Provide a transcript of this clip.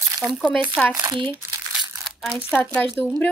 Vamos começar aqui. A gente tá atrás do Umbreon.